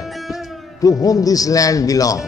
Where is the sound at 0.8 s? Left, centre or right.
Left.